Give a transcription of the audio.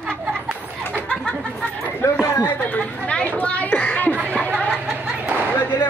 Nay, buhayo. Dili.